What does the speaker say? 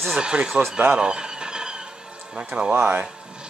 This is a pretty close battle. I'm not gonna lie.